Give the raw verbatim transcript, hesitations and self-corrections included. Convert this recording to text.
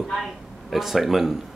Excitement.